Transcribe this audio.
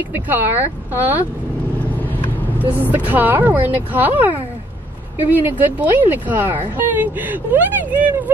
The car, huh? This is the car. We're in the car. You're being a good boy in the car. What a good